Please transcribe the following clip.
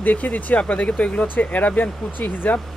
দেখিয়ে দিচ্ছি আপনাদেরকে। তো এগুলো হচ্ছে অ্যারাবিয়ান কুচি হিজাব।